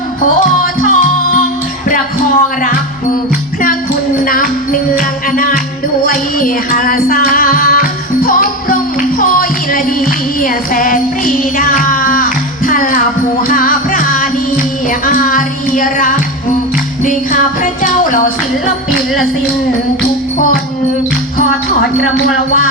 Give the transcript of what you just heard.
โพทอง ประคองรัก พระคุณนับเนืองอนันต์ด้วยหาสา พบลงโพยละดีแสนปรีดา ท่านละผู้หาปราณีอารีรัก ด้วยข้าพระเจ้าเหล่าศิลปินและสิ้นทุกคน ขอถอดกระมวลว่า